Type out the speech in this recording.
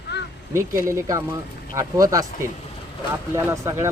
मी केलेली कामं आठवत असतील तर आपल्याला सगळ्या.